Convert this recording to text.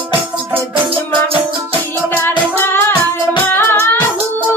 যেদিন মানুষ শিকার যায় মাহু।